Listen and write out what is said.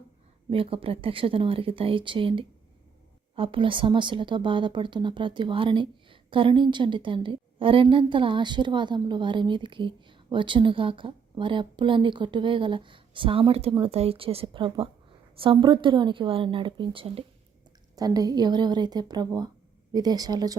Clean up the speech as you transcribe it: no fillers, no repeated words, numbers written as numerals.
మీ యొక్క ప్రత్యక్షతను వారికి దయచేయండి. అప్పుల సమస్యలతో బాధపడుతున్న ప్రతి వారిని కరుణించండి తండ్రి. రెండంతల ఆశీర్వాదములు వారి మీదకి వచ్చునుగాక. వారి అప్పులన్నీ కొట్టివేయగల సామర్థ్యమును దయచేసి ప్రభువ సమృద్ధిలోనికి వారిని నడిపించండి తండ్రి. ఎవరెవరైతే ప్రభువ విదేశాల్లో